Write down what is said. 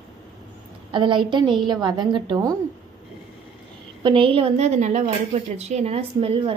அதை லைட்டாக நெய்யில் வதங்கட்டும். இப்போ நெய்யில் வந்து அது நல்லா வறுபட்டுருச்சு. என்னென்னா ஸ்மெல் வர.